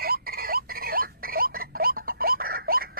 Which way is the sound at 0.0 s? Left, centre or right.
Right.